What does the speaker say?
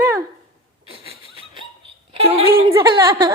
तू win झाला.